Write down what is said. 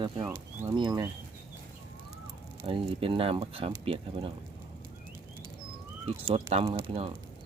พี่น้องว่ามีหยังไง อันนี้เป็นน้ำมะขามเปียกครับพี่น้อง พริกสดตำครับพี่น้อง